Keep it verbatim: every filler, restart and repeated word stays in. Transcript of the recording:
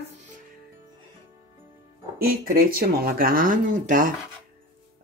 I krećemo lagano da